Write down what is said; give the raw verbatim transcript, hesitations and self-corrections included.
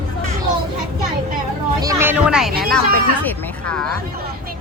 กิโลแพ็คใหญ่แปดร้อย มีเมนูไหนแนะนำเป็นพิเศษไหมคะ